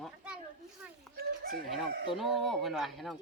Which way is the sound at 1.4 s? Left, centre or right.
Right.